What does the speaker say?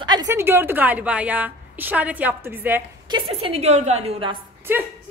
Ali seni gördü galiba ya. İşaret yaptı bize. Kesin seni gördü Ali Uras. Tüh.